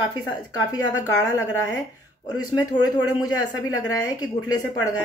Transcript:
काफ़ी ज़्यादा गाढ़ा लग रहा है और इसमें थोड़े थोड़े मुझे ऐसा भी लग रहा है कि गुठले से पड़ गए।